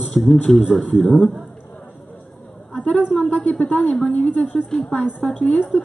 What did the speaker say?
Rozstrzygnięcie już za chwilę. A teraz mam takie pytanie, bo nie widzę wszystkich Państwa. Czy jest tu